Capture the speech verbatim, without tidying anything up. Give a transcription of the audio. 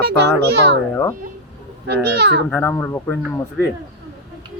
아빠 러바오예요. 네, 지금 대나무를 먹고 있는 모습이.